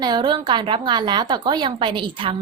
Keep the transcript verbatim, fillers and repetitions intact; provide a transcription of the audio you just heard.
ในเรื่องการรับงานแล้วแต่ก็ยังไปในอีกทาง